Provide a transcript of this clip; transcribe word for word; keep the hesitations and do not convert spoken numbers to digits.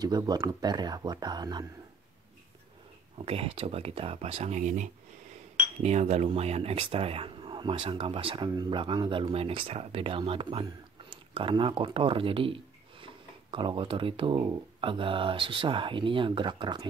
Juga buat ngeper ya, buat tahanan. Oke, coba kita pasang yang ini. Ini agak lumayan ekstra ya, masang kampas rem belakang agak lumayan ekstra, beda sama depan karena kotor. Jadi kalau kotor itu agak susah ininya, gerak-geraknya.